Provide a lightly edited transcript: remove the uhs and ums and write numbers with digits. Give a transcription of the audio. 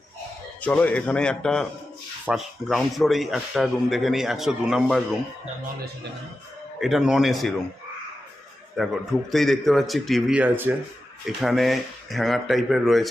চলো এখানে একটা ফার্স্ট গ্রাউন্ড ফ্লোরেই একটা রুম দেখে নিই, 102 নাম্বার রুম। এটা non AC room. দেখো ঢুকতেই দেখতে পাচ্ছি টিভি আছে, এখানে হ্যাঙ্গার টাইপের রয়েছে।